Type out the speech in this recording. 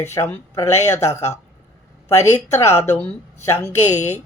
പ്രളയതഃ പരിത്രാതും ശങ്കേ.